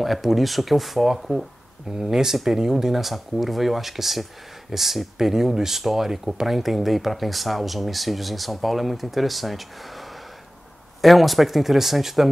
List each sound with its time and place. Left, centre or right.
0.0 s speech: centre